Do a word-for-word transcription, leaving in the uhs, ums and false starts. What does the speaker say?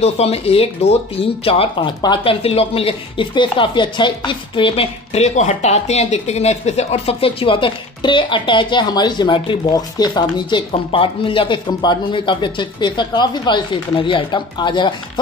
दोस्तों हमें एक दो तीन चार पाँच पाँच पेंसिल लॉक मिल गए। स्पेस काफ़ी अच्छा है। इस ट्रे में ट्रे को हटाते हैं, देखते हैं कितना स्पेस है। और सबसे अच्छी बात है ट्रे अटैच है हमारी ज्योमेट्री बॉक्स के साथ। नीचे एक कंपार्टमेंट मिल जाता है, इस कंपार्टमेंट में काफ़ी अच्छा स्पेस है, काफ़ी सारे स्टेशनरी आइटम आ जाएगा।